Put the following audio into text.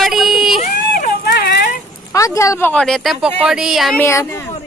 ক'ত গেল পকৰি? ইয়াতে পকৰি আমি।